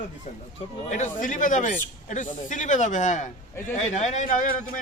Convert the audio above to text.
একটু স্লিপে যাবে, একটু স্লিপে যাবে। হ্যাঁ, এই না, এই না, এই না, এই না, তুমি।